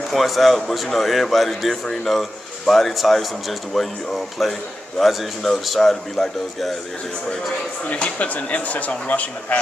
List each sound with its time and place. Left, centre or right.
0.1 s a man's voice: centre
7.9 s speech: left